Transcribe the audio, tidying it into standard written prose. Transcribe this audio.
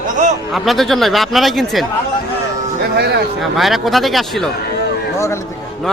আপনাদের জন্য বা আপনারাই কিনছেন? হ্যাঁ, ভাইরা কোথা থেকে আসছিল? নোয়াখালী থেকে।